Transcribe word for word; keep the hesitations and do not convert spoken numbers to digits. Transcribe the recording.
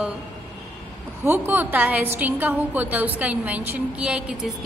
Hook होता है, string का हुक होता है, उसका इन्वेंशन किया है कि जिसके।